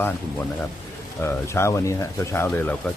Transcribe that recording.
บ้านคุณมนนะครับ เช้าวันนี้ฮะเช้าๆเลยเราก็